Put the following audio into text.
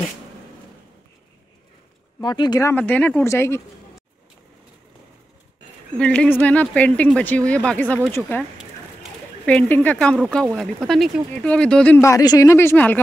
Bottle गिरा मत देना, टूट जाएगी। बिल्डिंग्स में ना पेंटिंग बची हुई है, बाकी सब हो चुका है। पेंटिंग का काम रुका हुआ है अभी, पता नहीं क्यों। तो अभी 2 दिन बारिश हुई ना बीच में हल्का।